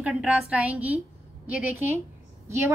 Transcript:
Contrast आएंगी। ये देखें, ये।